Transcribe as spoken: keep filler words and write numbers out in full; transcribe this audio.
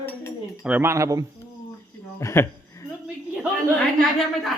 อร่อยมากนะครับผม รถไม่เกี่ยวเลย หายใจแทบไม่ทัน